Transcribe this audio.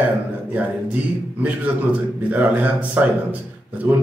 يعني ال D مش بتتنطق، بيتقال عليها silent. بتقول.